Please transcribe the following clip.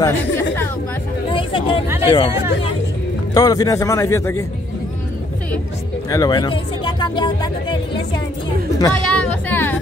Sí, vamos. Todos los fines de semana hay fiesta aquí. Sí. Es lo bueno. Dice que ha cambiado tanto que la iglesia venía. No, ya, o sea.